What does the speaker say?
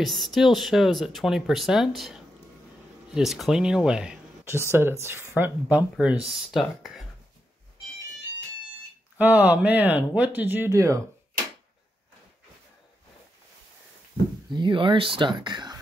It still shows at 20%. It is cleaning away. Just said its front bumper is stuck. Oh man, what did you do? You are stuck.